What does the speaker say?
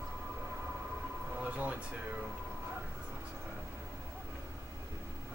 Well, there's only two. It's not so bad.